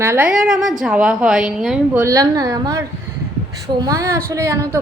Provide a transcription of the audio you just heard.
মেলায় আর আমার যাওয়া হয়নি। আমি বললাম না, আমার সময় আসলে জানো তো।